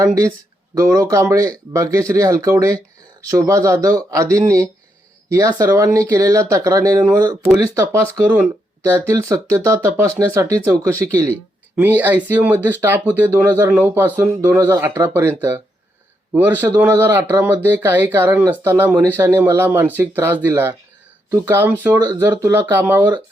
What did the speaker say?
फर्नांडिस, गौरव कांबळे, भाग्यश्री हलकवडे, शोभा जाधव आदींनी या सर्वांनी केलेल्या तक्रारींवर पोलीस तपास करून त्यातील सत्यता तपासण्यासाठी चौकशी केली. मी ICUमध्ये स्टाफ होते 2009पासून 2018पर्यंत. वर्ष 2018मध्ये काही कारण नसताना मनीषाने मला मानसिक त्रास दिला. तू काम सोड, जर तुला कामावर.